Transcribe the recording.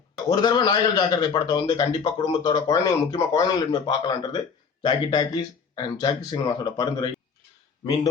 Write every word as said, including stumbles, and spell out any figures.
ஒரு தடவை நாய்கள் ஜாக்கிரதை படத்தை வந்து கண்டிப்பா குடும்பத்தோட குழந்தைங்க, முக்கியமா குழந்தைங்களுக்கு போய் பார்க்கலான்றது Jackie talkies and Jackie சினிமாஸோட பரிந்துரை. மீண்டும்.